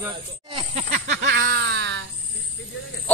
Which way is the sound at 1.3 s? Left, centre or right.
Right.